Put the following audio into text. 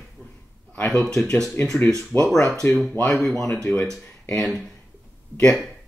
I hope to just introduce what we're up to, why we want to do it, and get